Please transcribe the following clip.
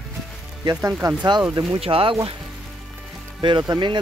Ya están cansados de mucha agua, pero también.